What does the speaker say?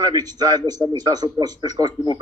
Brnabić zajedno sa Ministarstvom prosvete, školskim.